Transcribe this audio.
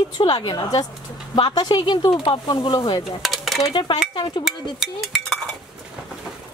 কিচ্ছু লাগে না, জাস্ট বাতাসেই কিন্তু পপকর্নগুলো হয়ে যায়। তো এটার প্রাইসটা আমি একটু বলে দিচ্ছি।